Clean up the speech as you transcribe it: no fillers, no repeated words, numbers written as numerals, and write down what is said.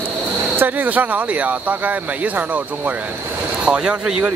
在这个商场里啊，大概每一层都有中国人，好像是一个旅。